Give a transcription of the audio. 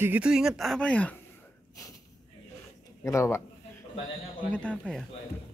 Gitu inget apa ya? Ingat apa, Pak? Ingat apa ya?